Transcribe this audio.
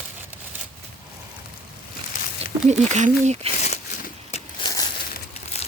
มีอีกค่ะ มีอีก